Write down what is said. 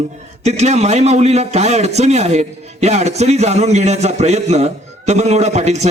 तिथल्या मायमाऊलीला काय अडचणी आहेत, या अडचणी जाणून घेण्याचा प्रयत्न तम्मनगौडा पाटील साहेब.